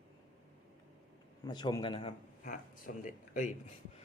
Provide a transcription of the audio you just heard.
มาชมกันนะครับ พระสมเด็จ เอ้ย